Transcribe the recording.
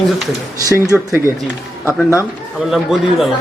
সিংজোর থেকে। জি। আপনার নাম? আমার নাম বদিউল আলম।